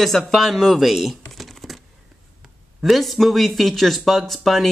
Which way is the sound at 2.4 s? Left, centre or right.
Centre.